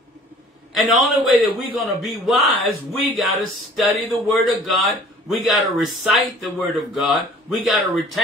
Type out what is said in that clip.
And the only way that we're going to be wise, we got to study the Word of God. We got to recite the Word of God. We got to retain.